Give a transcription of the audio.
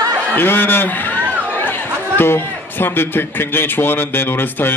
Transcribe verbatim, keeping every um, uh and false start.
이 노래는 또 사람들이 되게 굉장히 좋아하는 내 노래 스타일.